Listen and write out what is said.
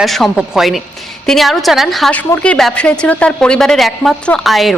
সম্ভব হয়নি। তিনি আরও জানান, হাঁস মুরগির ব্যবসায় ছিল তার পরিবারের একমাত্র আয়ের।